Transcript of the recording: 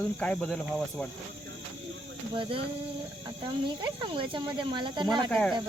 अजून काय बदल व्हावा असं वाटतं? बदल आता मी काय सांगू याच्यामध्ये, मला तर नाही वाटत तुम्हाला काय? काय.